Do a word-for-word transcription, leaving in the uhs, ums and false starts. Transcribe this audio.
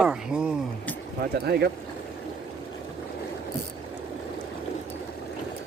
นี่ พาจัดให้ครับ